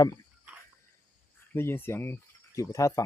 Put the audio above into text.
ได้ยินเสียงจุดประทัดฝั่ง